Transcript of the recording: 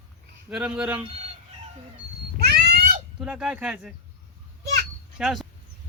गरम गरम. तुला काय खायचंय? चहा.